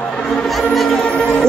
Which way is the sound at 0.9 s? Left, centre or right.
Centre.